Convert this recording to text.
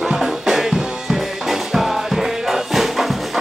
Felice di stare lassù.